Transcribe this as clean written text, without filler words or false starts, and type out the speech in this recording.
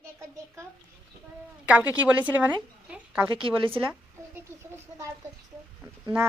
দেখো দেখো। কালকে কি বলেছিলে মানে? কালকে কি বলেছিলে? না।